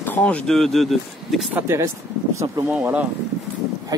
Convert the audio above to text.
Étrange d'extraterrestres, tout simplement, voilà.